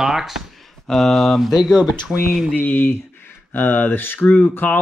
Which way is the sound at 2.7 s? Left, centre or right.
Left.